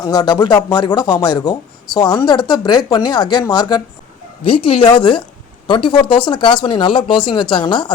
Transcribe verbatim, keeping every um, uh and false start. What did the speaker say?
அங்கே double top மாதிரி கூட ஃபார்ம் ஆயிருக்கும். ஸோ அந்த இடத்த பிரேக் பண்ணி again market வீக்லியாவது twenty four thousand cross பண்ணி நல்ல க்ளோசிங் வச்சாங்கன்னா.